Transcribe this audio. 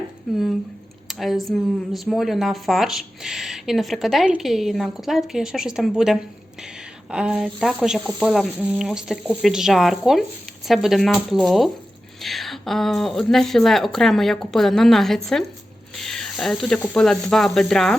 Змолю на фарш. І на фрикадельки, і на котлетки, і ще щось там буде. Також я купила ось таку піджарку. Це буде на плов. Одне філе окремо я купила на нагетси. Тут я купила два бедра.